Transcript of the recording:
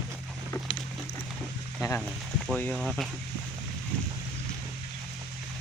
Yan, ito po yung